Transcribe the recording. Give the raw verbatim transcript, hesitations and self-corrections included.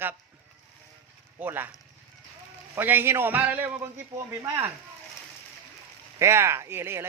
ครับ โคตรล่ะ พ่อใหญ่ฮิโนมาเร็วๆมาเบิ่งที่โปมพี่มา แพ้เอเล่เลย.